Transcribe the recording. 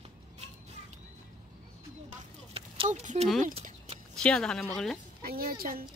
응? 지아도 하나 먹을래? 아니요, 전.